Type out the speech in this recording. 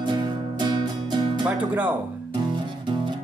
Quarto grau.